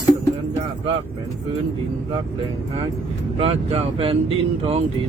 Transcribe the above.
เสมือนญาติ รักแผ่นพื้นดิน รักแหล่งหา พระเจ้าแผ่นดินท้องถิ่น